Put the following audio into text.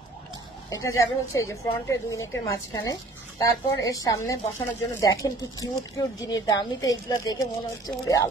এটা যাবে হচ্ছে এই যে ফ্রন্টে দুই নেকের মাঝখানে, তারপর এর সামনে বসানোর জন্য দেখেন কি কিউট কিউট জিনিস। আমি তো এগুলো দেখে মনে হচ্ছে ওরে।